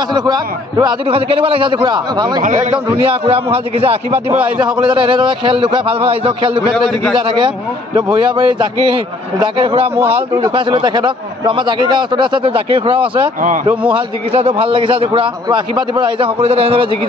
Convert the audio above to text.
আছিলোঁ খুৰাক। তো আজি দেখুৱাইছোঁ কেনেকুৱা লাগিছে আজি খুৰা? একদম ধুনীয়া খুৰা, মোৰ হাল জিকিছে। আশীৰ্বাদ দিব ৰাইজে সকলোৱে যাতে এনেদৰে খেল দেখুৱাই, ভাল ভাল ৰাইজক খেল দেখুৱাই যাতে জিকি যাই থাকে। তো ভৰিয়াবাৰী জাকিৰ খুৰা মোৰ হাল তো দেখুৱাইছিলোঁ তেখেতক। তো আমাৰ জাকিৰ ওচৰতে আছে, তো জাকিৰ খুৰাও আছে। তো মোৰ হাল জিকিছে, তো ভাল লাগিছে আজি খুৰা। তো আশীৰ্বাদ দিব ৰাইজে সকলোৱে যাতে এনেদৰে জিকি।